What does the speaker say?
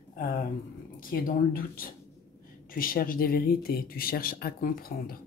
Qui est dans le doute. Tu cherches des vérités, tu cherches à comprendre.